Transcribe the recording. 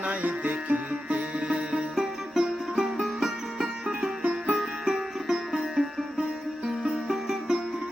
নাই দেখিতে।